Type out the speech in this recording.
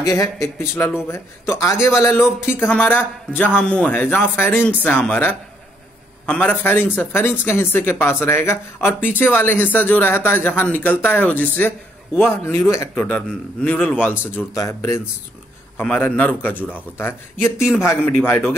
आगे है, एक पिछला लोब है। तो आगे वाला लोब ठीक हमारा जहां मुंह है, जहां फेरिंग्स है, हमारा फेरिंग्स है, फेरिंग्स के हिस्से के पास रहेगा। और पीछे वाले हिस्सा जो रहता है जहां निकलता है वो जिससे, वह neuro ectoderm neural wall से जुड़ता है, ब्रेन हमारा नर्व का जुड़ा होता है। ये तीन भाग में डिवाइड हो गया।